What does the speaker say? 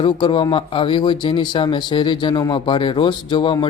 શરૂ કરવામાં આવી હોય, જેની સામે શહેરીજનોમાં ભારે રોષ જોવા મળ્યો.